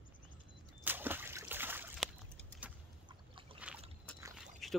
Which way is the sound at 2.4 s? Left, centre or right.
Centre.